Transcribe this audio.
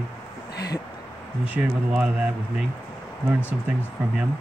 He shared with a lot of that with me. Learned some things from him.